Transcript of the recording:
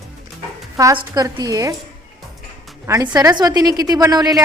Fast करतीये. आणि सरस्वतीने किती बनवलेले?